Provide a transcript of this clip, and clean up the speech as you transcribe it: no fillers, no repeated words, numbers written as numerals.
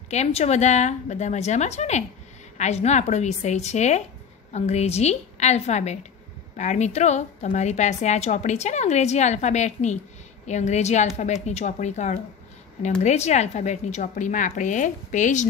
કેમ છો બધા? બધા મજામાં છો ને? આજનો આપણો વિષય છે અંગ્રેજી આલ્ફાબેટ. બાળમિત્રો, તમારી પાસે આ ચોપડી છે ને અંગ્રેજી આલ્ફાબેટની, એ અંગ્રેજી આલ્ફાબેટની ચોપડી કાઢો અને અંગ્રેજી આલ્ફાબેટની ચોપડીમાં આપણે પેજ